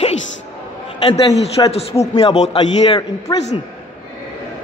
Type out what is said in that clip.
Case. And then he tried to spook me about a year in prison.